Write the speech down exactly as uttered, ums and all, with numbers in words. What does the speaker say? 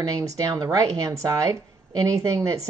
Names down the right-hand side. Anything that